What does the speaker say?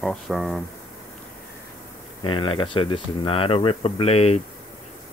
Awesome. And like I said, this is not a Ripper blade.